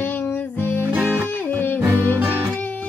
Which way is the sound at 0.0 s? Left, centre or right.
Left.